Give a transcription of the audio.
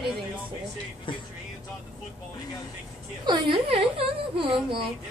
Anything before.